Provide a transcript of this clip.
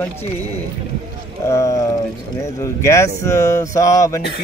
నుంచి గ్యాస్ సా అవన్నీ.